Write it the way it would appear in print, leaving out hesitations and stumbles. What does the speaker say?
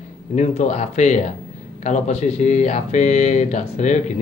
Ini untuk AV ya. Kalau posisi AV dark stereo gini.